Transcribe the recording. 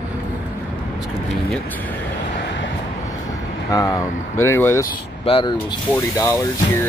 It's convenient. But anyway, this battery was $40 here.